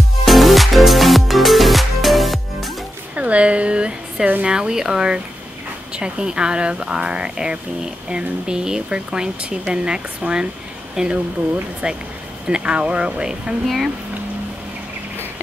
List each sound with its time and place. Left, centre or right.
0.2 s music: centre
3.2 s a sound: right
4.4 s speech: centre